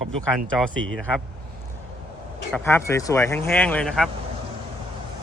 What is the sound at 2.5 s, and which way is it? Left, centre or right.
Speech, centre.